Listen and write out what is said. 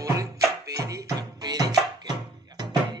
ചോറ്, ഉപ്പേരി, ഉപ്പേരി, ഉപ്പേരി.